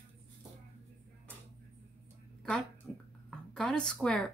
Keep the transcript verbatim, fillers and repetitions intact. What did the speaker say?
Got, got a square.